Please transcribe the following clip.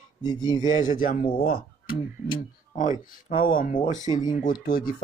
De inveja de amor, ó. Olha, ó o amor, o selinho gostoso de.